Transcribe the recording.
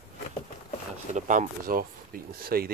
So the bumper's off, but you can see